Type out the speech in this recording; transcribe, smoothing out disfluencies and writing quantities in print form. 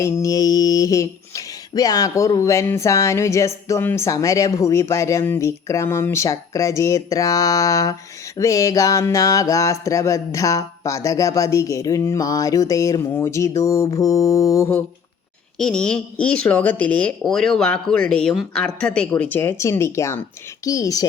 സൈന്യൈഃ വ്യാകുർവൻ സാനുജസ്ത്വം സമരഭുവി പരം വിക്രമം ശക്രജേത്രാ വേഗാം നാഗാസ്ത്രബദ്ധ പതകപതിഗരുന്മാരുതൈർമോചിതോ ഭൂഃ. ഇനി ഈ ശ്ലോകത്തിലെ ഓരോ വാക്കുകളുടെയും അർത്ഥത്തെക്കുറിച്ച് ചിന്തിക്കാം. കീശ.